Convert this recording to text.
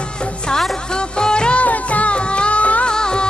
স্বার্থপরতা।